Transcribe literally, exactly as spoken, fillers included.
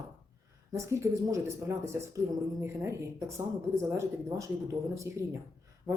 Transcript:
Наскільки ви зможете справлятися з впливом руйнівних енергій, так само буде залежати від вашої будови на всіх рівнях.